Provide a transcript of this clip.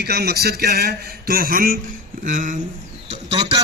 का मकसद क्या है? तो हम तवक्का।